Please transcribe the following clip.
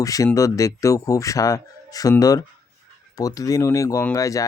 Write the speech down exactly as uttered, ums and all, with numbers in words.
খুব সুন্দর দেখতেও খুব সা- সুন্দর। প্রতিদিন উনি গঙ্গায় যায়।